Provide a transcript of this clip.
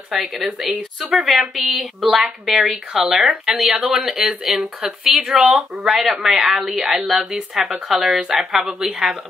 Like, it is a super vampy blackberry color, and the other one is in Cathedral, right up my alley. I love these type of colors. I probably have a